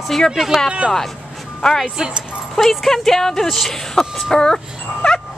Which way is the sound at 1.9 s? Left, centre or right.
Right.